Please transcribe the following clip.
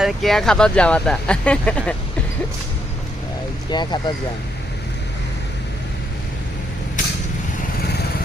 কেয়া খাতাত যাম আতা, কেয়া খাতাত যাম।